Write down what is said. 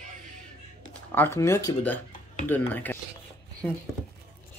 Akmıyor ki bu da. Durun arkadaşlar.